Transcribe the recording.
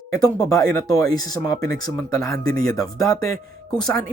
Itong babae na to ay isa sa mga pinagsamantalahan din ni Yadav dati kung saan.